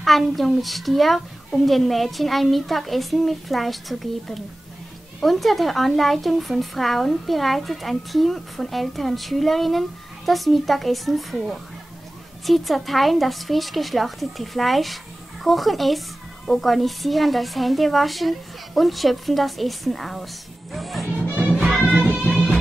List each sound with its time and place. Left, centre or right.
0.0 s a woman's voice: centre
21.9 s music: right